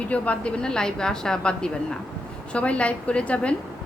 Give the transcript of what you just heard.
Video বাদ দেবেন না, লাইভে আসা বাদ দিবেন না, সবাই লাইভ করে যাবেন।